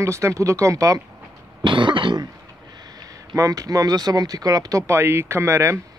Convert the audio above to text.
Dostępu do kompa. Mam ze sobą tylko laptopa i kamerę.